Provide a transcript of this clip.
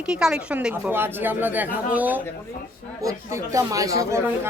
কি কালেকশন দেখবো? আজকে আমরা দেখাবো প্রত্যেকটা মাইশা কটন।